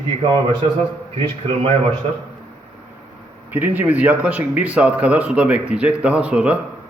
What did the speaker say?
Yıkamaya başlarsanız pirinç kırılmaya başlar. Pirincimiz yaklaşık 1 saat kadar suda bekleyecek. Daha sonra